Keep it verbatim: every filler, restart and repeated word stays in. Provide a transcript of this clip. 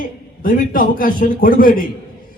ದಯವಿಟ್ಟು ಅವಕಾಶ ಕೊಡಬೇಡಿ.